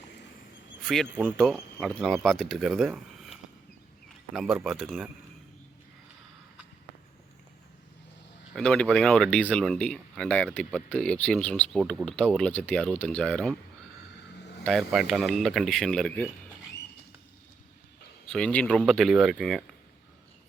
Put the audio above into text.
Fiat புன்டோ அடுத்து நம்ம பார்த்துட்டு இருக்கிறது. நம்பர் பார்த்துக்குங்க. இந்த வண்டி பார்த்திங்கன்னா ஒரு டீசல் வண்டி, 2010, எஃப்சி இன்சூரன்ஸ் போட்டு கொடுத்தா 1,65,000. டயர் பாயிண்ட்லாம் நல்ல கண்டிஷனில் இருக்குது. ஸோ இன்ஜின் ரொம்ப தெளிவாக இருக்குங்க.